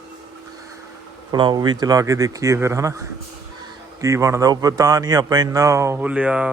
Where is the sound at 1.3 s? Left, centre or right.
Centre.